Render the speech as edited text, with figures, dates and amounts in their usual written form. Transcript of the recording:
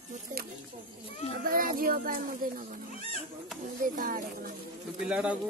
ଝିଅ ପାଇଁ ମୋତେ ନବ। ପିଲାଟାକୁ।